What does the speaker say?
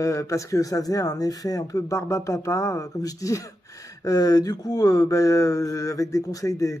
Parce que ça faisait un effet un peu barba papa, comme je dis. Du coup, avec des conseils des